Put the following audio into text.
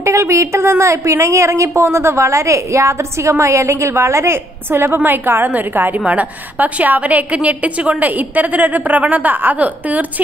കുട്ടികൾ വീട്ടിൽ നിന്ന് പിണങ്ങി ഇറങ്ങിപ്പോകുന്നത് വളരെ യാദൃച്ഛികമായി അല്ലെങ്കിൽ വളരെ സുലഭമായി കാണുന്ന ഒരു കാര്യമാണ്. പക്ഷെ അവരെയൊക്കെ ഞെട്ടിച്ചുകൊണ്ട് ഇത്തരത്തിലൊരു പ്രവണത അത് തീർച്ചയായും.